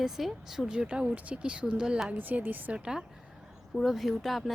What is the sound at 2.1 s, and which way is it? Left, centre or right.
Speech, right.